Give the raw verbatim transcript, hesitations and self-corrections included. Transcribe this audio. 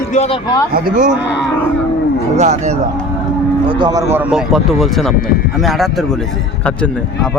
হ্যাঁ, দেবো, যা নিয়ে যা। ও তো আমার গরম নাই। ক- কত বলছেন আপনি? আমি আটাত্তর বলেছি। খাচ্ছেন না। আবার।